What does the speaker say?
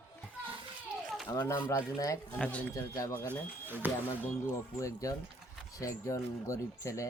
আমার নাম রাজু নায়ক, আমি হরিণচড়া চা বাগানে। এই যে আমার বন্ধু অপু একজন, সে একজন গরিব ছেলে।